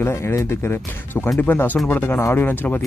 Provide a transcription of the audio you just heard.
இணைந்திருக்காரு. So கண்டிப்பாக இந்த அசுரன் படத்துக்கான ஆடியோ லான்ச்சில் பார்த்தீங்கன்னா.